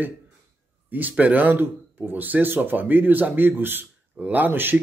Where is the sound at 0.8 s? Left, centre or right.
Right.